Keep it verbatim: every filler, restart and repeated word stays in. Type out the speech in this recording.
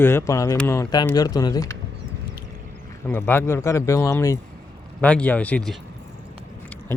પણ હવે એમનો ટાઈમ જડતો નથી, કેમ કે ભાગદોડ કરે ભેહું આમની ભાગી આવે સીધી.